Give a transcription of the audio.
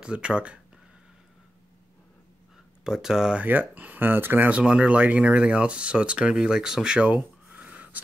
To the truck. But yeah, it's gonna have some underlighting and everything else, so it's gonna be like some show.